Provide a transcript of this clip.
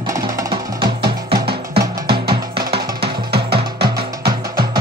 (no speech)